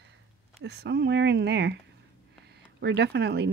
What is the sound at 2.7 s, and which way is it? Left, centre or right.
Speech, right.